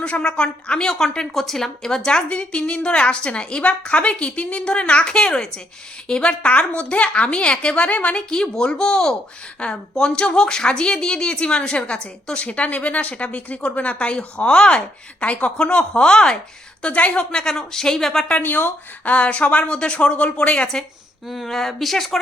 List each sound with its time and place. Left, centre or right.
0.0 s a woman's voice: left
16.8 s a woman's voice: left; by 18.3 s centre
18.4 s a woman's voice: left
21.2 s speech: centre